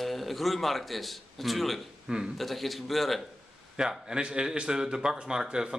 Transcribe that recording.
Een groeimarkt is, natuurlijk. Dat dat gaat gebeuren. Ja, en is de bakkersmarkt van